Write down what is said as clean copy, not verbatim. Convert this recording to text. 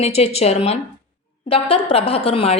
चे chairman doctor Prabhakar माळी.